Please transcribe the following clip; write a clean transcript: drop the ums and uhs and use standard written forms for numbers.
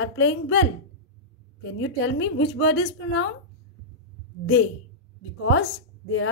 Are playing well. Can you tell me which word is pronoun? They, because they